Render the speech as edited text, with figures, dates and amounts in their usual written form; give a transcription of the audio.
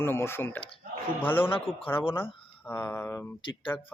মরশুমটা? খুব ভালোও না, খুব খারাপও না, ঠিকঠাক।